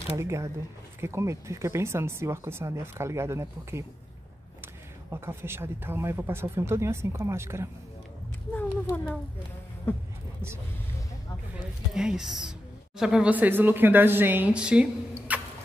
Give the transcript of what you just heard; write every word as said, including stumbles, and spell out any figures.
Tá ligado. Fiquei com medo, fiquei pensando se o ar-condicionado ia ficar ligado, né? Porque local fechado e tal, mas eu vou passar o filme todinho assim com a máscara. Não, não vou não. E é isso. Vou mostrar pra vocês o lookinho da gente.